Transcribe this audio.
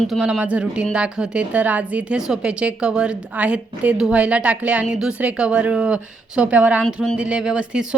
तुम्हाला माझं रुटीन दाखवते. तर आज इथे सोफ्याचे कवर आहेत ते धुवायला टाकले आणि दुसरे कवर सोफ्यावर अंथरून दिले व्यवस्थित.